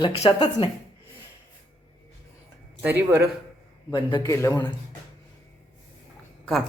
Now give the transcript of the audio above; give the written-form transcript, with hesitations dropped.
लक्षातच नाही. तरी बरं बंद केलं म्हणून. का?